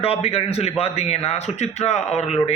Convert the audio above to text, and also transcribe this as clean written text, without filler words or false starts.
topic அப்படின்னு சொல்லி பார்த்தீங்கன்னா, சுசித்ரா அவர்களுடைய